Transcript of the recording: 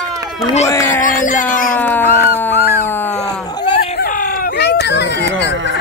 ¡Vuela!